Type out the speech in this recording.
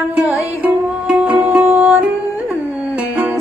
เอ๋ยหน